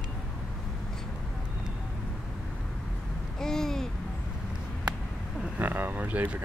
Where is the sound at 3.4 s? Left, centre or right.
Centre.